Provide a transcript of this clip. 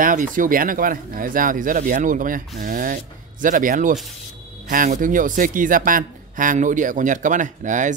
Dao thì siêu bén này các bác này. Đấy, dao thì rất là bén luôn các bác nha. Đấy, rất là bén luôn. Hàng của thương hiệu Seki Japan, hàng nội địa của Nhật các bác này. Đấy,